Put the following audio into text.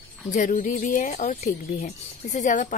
ज़रूरी भी है और ठीक भी है। इससे ज़्यादा।